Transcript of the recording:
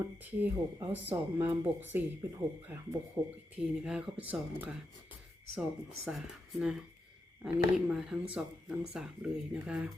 ที่6เอา2มาบวก4เป็น6ค่ะบวก6อีกทีนะคะก็เป็น2ค่ะ2 3นะ อันนี้มาทั้ง2ทั้ง3เลยนะคะ